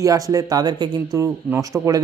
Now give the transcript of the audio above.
আসলে তাদেরকে কিন্তু নষ্ট করে।